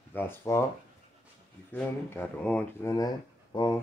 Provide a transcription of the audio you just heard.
thus far. You feel me? Got the oranges in there. Boom.